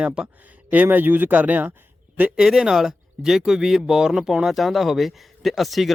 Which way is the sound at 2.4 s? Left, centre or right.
Centre.